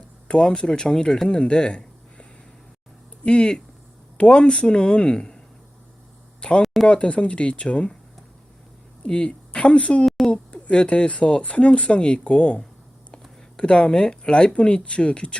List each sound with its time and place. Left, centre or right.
0.3 s speech: left
3.2 s speech: left
6.4 s a sound: left
6.8 s speech: left
9.0 s speech: left
10.2 s speech: left
13.6 s speech: left